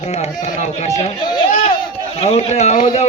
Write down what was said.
ತನ್ನ ಅವಕಾಶ. ಹೌದು ಹೌದು.